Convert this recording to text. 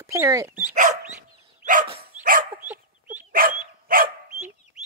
Parrot.